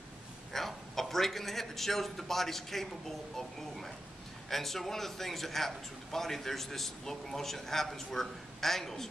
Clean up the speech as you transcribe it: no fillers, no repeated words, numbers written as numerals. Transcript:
You know, a break in the hip, it shows that the body's capable of movement. And so one of the things that happens with the body, there's this locomotion that happens where angles.